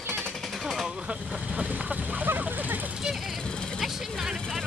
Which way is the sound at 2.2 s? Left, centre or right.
Right.